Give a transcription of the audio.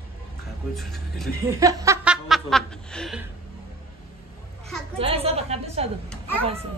खाएको छुइनँ। ཟ་ཡ་ཟ་ད་ག་འདྲ་ཆགས་འདུག་ཨ་ཕ་སོ།